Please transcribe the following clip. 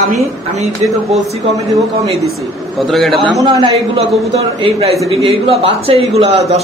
আমি যেহেতু বলছি কমে দিব, কমে দিছি। কত টাকা এটার দাম? মনে হয় না এগুলো কবুতর এই প্রাইসে বিক্রি, এগুলো বাচ্চা এইগুলা 10।